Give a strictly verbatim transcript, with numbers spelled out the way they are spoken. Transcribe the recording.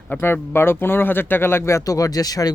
আপনার বারো পনেরো হাজার টাকা লাগবে এত গর্জিয়াস শাড়ি।